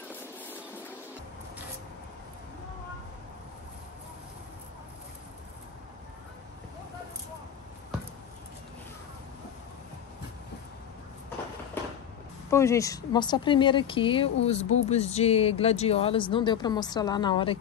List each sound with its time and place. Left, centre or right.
12.4 s speech: centre